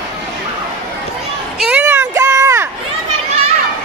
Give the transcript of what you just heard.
赢两个。